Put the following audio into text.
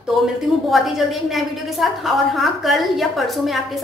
तो मिलती हूँ बहुत ही जल्दी एक नए वीडियो के साथ। और हाँ, कल या परसों मैं आपके